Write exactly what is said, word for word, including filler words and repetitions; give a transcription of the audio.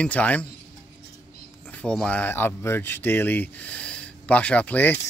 Meantime, for my average daily basher plate.